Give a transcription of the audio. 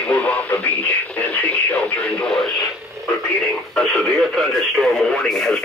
Move off the beach and seek shelter indoors. Repeating, a severe thunderstorm warning has